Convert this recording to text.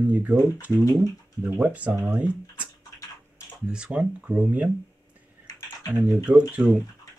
You go to the website, this one, Chromium, and you go to